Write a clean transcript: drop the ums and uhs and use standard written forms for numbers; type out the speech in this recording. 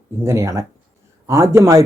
ഇങ്ങനെയാണ്. ആദ്യമായി.